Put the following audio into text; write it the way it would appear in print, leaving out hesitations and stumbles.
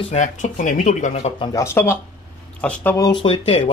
ですね。ちょっとね、緑がなかったんで、明日葉を添えて。